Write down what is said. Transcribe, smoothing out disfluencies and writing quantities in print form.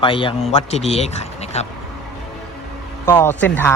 ไปยังวัดเจดีย์ไอ้ไข่นะครับ ก็เส้นทาง